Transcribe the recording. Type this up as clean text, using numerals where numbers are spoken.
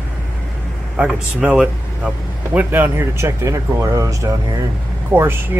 I could smell it. I went down here to check the intercooler hose down here. And of course, you